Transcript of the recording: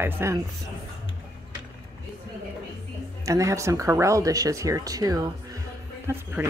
Cents. And they have some Corelle dishes here too. That's pretty.